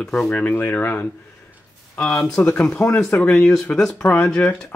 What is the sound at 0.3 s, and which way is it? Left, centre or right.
Speech, left.